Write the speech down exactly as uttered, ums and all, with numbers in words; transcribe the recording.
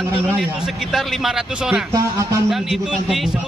Turun itu sekitar lima ratus orang. Dan itu di seluruh